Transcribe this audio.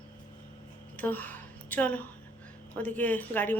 তো চলো ওদিকে গাড়ি।